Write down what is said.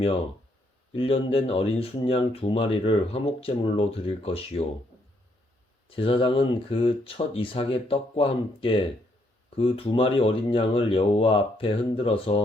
1년 된 어린 숫양 2마리를 화목제물로 드릴 것이요. 제사장은 그 첫 이삭의 떡과 함께 그 2마리 어린 양을 여호와 앞에 흔들어서